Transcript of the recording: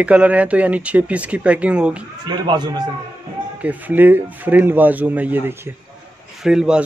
Colour है तो यानी 6 पीस की पैकिंग होगी। फ्रिल बाजू में सर। ओके, फ्रिल बाजू में, ये देखिए फ्रिल बाजू।